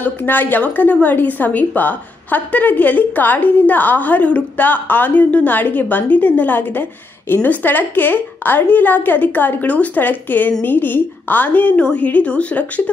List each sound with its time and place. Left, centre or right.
0.0 s a woman's voice: left